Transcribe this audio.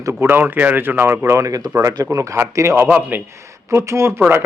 কিন্তু গোডাউন ক্লিয়ারের জন্য আমার গোডাউনে কিন্তু প্রোডাক্টের কোনো ঘাটতি নেই, অভাব নেই, প্রচুর প্রোডাক্ট।